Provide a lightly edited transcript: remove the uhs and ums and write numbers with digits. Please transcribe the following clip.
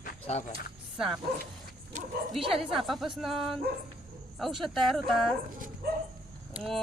साप आहे. साप. विषारी सापापासून औषध तयार होतात.